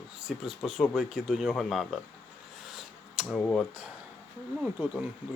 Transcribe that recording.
Всі приспособи, які до нього треба. От. Ну, тут он.